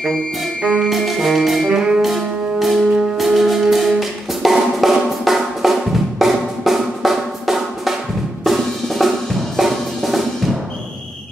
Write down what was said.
(no speech)